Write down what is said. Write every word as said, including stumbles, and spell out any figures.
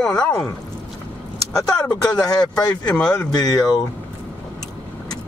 Going on? I thought it because I had faith in my other video.